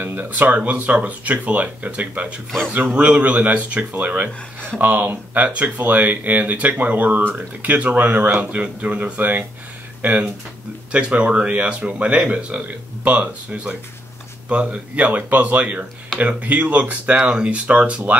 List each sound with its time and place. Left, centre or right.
0.0 s speech: right
0.6 s speech: right
5.4 s speech: right